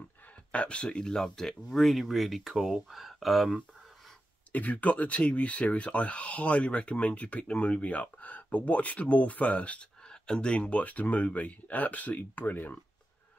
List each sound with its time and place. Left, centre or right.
0.5 s speech: left; by 2.5 s centre
2.5 s speech: centre
2.9 s speech: centre
4.5 s speech: left
10.0 s speech: centre; by 12.7 s left